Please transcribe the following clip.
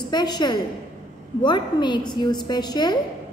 Special? What makes you special?